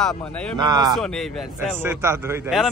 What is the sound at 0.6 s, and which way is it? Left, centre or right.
Speech, centre.